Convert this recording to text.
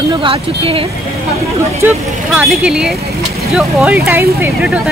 हम लोग आ चुके हैं गुपचुप खाने के लिए, जो all time favourite होता है।